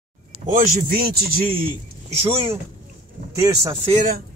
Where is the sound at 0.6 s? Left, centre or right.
Right.